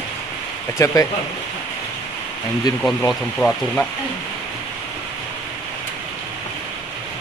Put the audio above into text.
ECT, engine control temperaturna.